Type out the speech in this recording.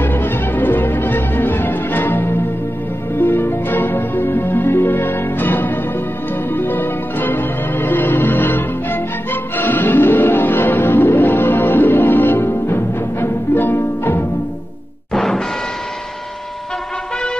(no speech)